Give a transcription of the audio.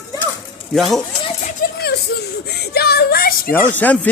Yahu Niye çekilmiyorsun? Ya Allah aşkına. Yahu sen.